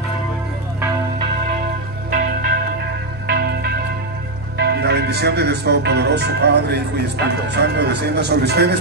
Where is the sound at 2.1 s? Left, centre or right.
Right.